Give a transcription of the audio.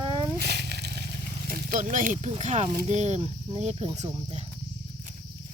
น ต้นด้วยเห็ดพึ่งข้าวเหมือนเดิมนี่เห็ดผึ้งสมจ้ะ